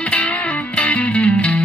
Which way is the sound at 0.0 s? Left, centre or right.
Left.